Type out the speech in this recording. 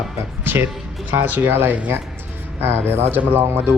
แบบเช็ดฆ่าเชื้ออะไรอย่างเงี้ย เดี๋ยวเราจะมาลองมาดู